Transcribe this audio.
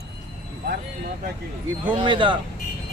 ఈ భూమి మీద.